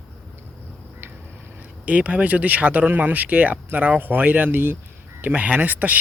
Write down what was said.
এইভাবে যদি সাধারণ মানুষকে আপনারা হয়রানি কিংবা হেনস্থার।